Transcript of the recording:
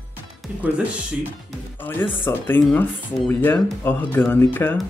Que coisa chique. Olha só, tem uma folha orgânica.